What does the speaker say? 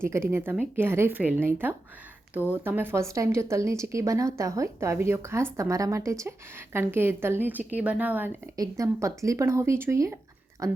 કરીને તમે ક્યારેય ફેલ નહીં થાવ. તો તમે ફર્સ્ટ ટાઈમ જો તલની ચીક્કી બનાવતા હોય તો આ વિડીયો ખાસ તમારા માટે છે, કારણ કે તલની ચીક્કી બનાવવા એકદમ પતલી પણ હોવી જોઈએ.